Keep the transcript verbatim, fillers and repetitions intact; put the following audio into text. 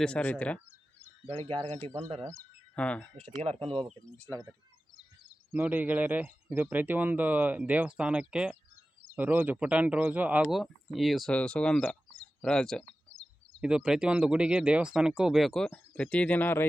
ದಿವಸ ರೀತೀರಾ? ಬೆಳಿಗ್ಗೆ ಆರು ಗಂಟೆಗೆ ಬಂದ್ರೆ ಹಾಂ. ಇಷ್ಟೊತ್ತಿಗೆಲ್ಲ ಹರ್ಕೊಂಡು ಹೋಗ್ಬೇಕು, ಬಿಸಿಲಾಗತ್ತೆ. ನೋಡಿ ಗೆಳೆಯರೆ, ಇದು ಪ್ರತಿಯೊಂದು ದೇವಸ್ಥಾನಕ್ಕೆ ರೋಜು, ಪುಟಾಣಿ ರೋಜು ಹಾಗೂ ಈ ಸುಗಂಧ ರಾಜ ಇದು ಪ್ರತಿಯೊಂದು ಗುಡಿಗೆ ದೇವಸ್ಥಾನಕ್ಕೂ ಬೇಕು. ಪ್ರತಿದಿನ. ರೈ.